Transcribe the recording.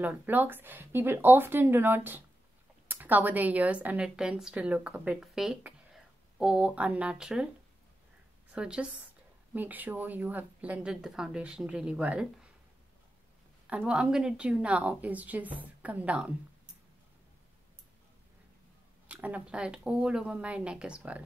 A lot of blocks. People often do not cover their ears and it tends to look a bit fake or unnatural. So just make sure you have blended the foundation really well. And what I'm going to do now is just come down and apply it all over my neck as well.